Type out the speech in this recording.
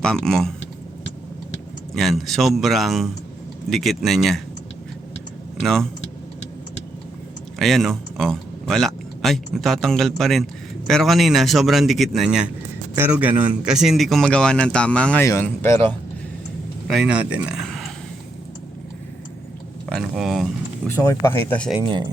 Pump mo. Yan, sobrang dikit na niya. No? Ayan oh. Oh, wala. Ay, natatanggal pa rin. Pero kanina, sobrang dikit na niya. Pero ganun. Kasi hindi ko magawa ng tama ngayon. Pero, try natin ah. Paano ko, gusto ko ipakita sa inyo eh.